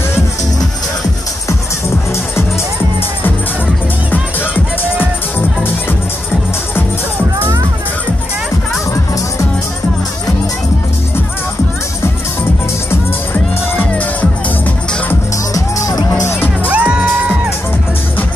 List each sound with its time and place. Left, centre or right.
13.3 s music: left
15.5 s music: left
16.2 s music: left
16.6 s music: centre